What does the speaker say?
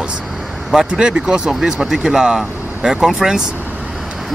But today, because of this particular conference,